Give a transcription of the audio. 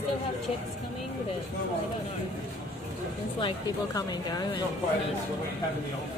Still have chicks coming, but I don't know. It's like people come and go and.